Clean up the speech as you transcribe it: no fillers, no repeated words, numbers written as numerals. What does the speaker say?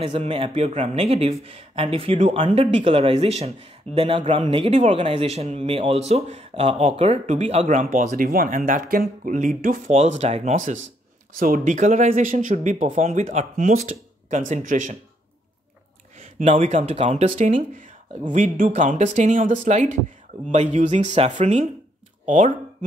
May appear gram negative, and if you do under decolorization, then a gram negative organization may also occur to be a gram positive one, and that can lead to false diagnosis. So decolorization should be performed with utmost concentration. Now we come to counterstaining. We do counterstaining of the slide by using safranin or